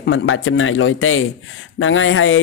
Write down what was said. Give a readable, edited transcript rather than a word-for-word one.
មិនបាច់ចំណាយលុយទេហ្នឹងហើយ។ ហើយ។